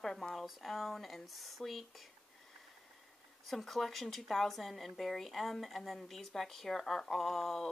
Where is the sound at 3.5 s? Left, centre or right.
Centre.